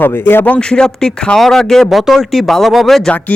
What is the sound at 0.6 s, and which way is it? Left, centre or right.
Speech, left.